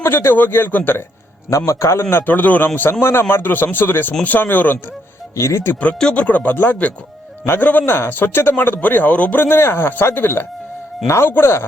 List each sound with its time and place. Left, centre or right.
0.0 s a man's voice: left
1.5 s a man's voice: left
2.2 s a man's voice: left
5.4 s a man's voice: left
6.1 s speech: left
6.5 s a man's voice: left
11.0 s speech: left